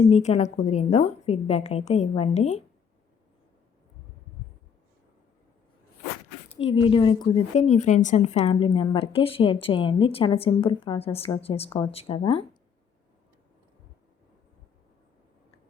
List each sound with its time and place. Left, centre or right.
0.0 s a woman's voice: left
6.7 s a woman's voice: left